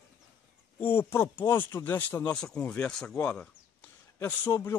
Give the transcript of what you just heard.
O propósito desta nossa conversa agora é sobre